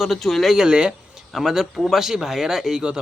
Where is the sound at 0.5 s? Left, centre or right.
Centre.